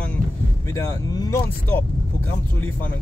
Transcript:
Wieder nonstop Programm zu liefern.